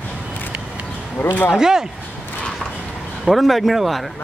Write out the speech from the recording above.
वरुण भाई। अजय, वरुण भाई एक मिनट बाहर।